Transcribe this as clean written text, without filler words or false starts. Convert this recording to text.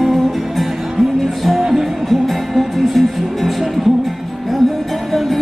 與你初戀過，各自是青春過，也許簡單。